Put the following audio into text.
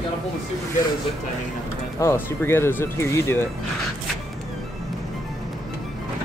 Gotta pull the super ghetto zip tie hanging out the front. Oh, super ghetto zip. Here, you do it.